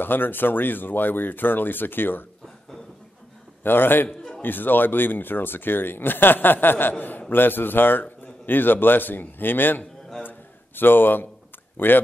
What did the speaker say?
100 and some reasons why we're eternally secure. All right? He says, oh, I believe in eternal security. Bless his heart. He's a blessing. Amen? So we have